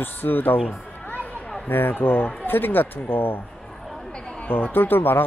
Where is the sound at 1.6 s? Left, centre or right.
Left.